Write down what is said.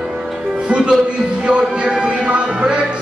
Φούτο τις δυο και πρίμα.